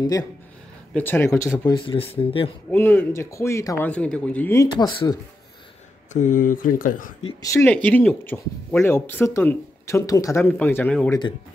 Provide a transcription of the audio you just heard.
몇 차례 걸쳐서 보여드렸었는데요. 오늘 이제 거의 다 완성이 되고 이제 유니트바스 그러니까 실내 1인 욕조, 원래 없었던 전통 다다미방이잖아요. 오래된.